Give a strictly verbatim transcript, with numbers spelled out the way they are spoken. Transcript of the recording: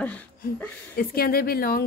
इसके अंदर भी लॉन्ग।